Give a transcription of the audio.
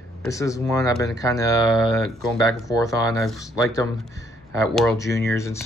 This is one I've been kind of going back and forth on. I've liked them at World Juniors and